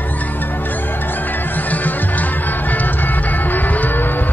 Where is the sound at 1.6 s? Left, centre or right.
Left.